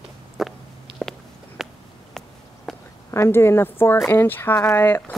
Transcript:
I'm doing the 4-inch high